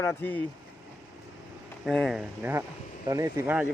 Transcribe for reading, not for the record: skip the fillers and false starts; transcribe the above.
นาที นะฮะ ตอนนี้ 15